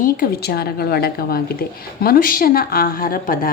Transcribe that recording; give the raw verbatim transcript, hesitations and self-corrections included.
ಅನೇಕ ವಿಚಾರಗಳು ಅಡಕವಾಗಿದೆ. ಮನುಷ್ಯನ ಆಹಾರ ಪದಾರ್ಥ.